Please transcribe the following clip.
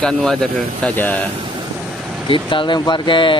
Ikan wader saja. Kita lempar, guys.